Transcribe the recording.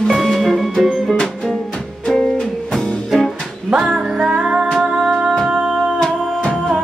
My life.